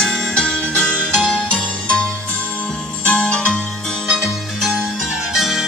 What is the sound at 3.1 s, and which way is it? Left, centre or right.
Music, left.